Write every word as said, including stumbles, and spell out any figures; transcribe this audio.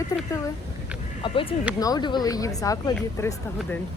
Витратили, а потім відновлювали її в закладі триста годин.